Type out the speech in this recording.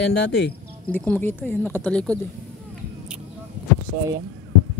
Yan dati. Hindi ko makita yan, nakatalikod eh. So ayan.